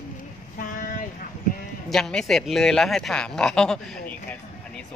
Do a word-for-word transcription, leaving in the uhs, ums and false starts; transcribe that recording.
ใช่ค่ะคุณแม่ ยังไม่เสร็จเลยแล้วให้ถามเขา อันนี้แค่อันนี้